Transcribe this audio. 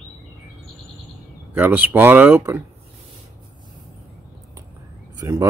Got a spot open. If anybody